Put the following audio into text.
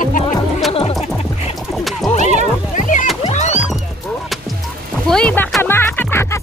Huy, baka makakatakas.